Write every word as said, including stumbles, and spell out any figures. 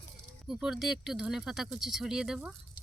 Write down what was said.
উপর দিয়ে একটু ধনে পাতা কুচি ছড়িয়ে দেব।